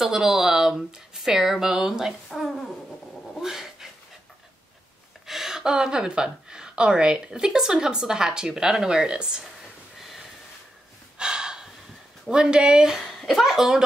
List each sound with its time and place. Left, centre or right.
0.0 s speech: centre
3.3 s cat: centre
5.2 s speech: centre
9.9 s a sound: centre
11.1 s gasp: centre
12.3 s speech: centre
13.0 s speech: centre